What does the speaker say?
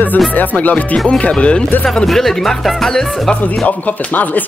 Sind es erstmal, glaube ich, die Umkehrbrillen. Das ist einfach eine Brille, die macht das alles, was man sieht, auf dem Kopf des Masel ist.